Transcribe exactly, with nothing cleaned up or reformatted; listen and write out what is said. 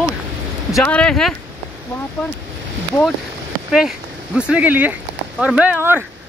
जा रहे हैं वहाँ पर बोट पे घुसने के लिए और मैं और।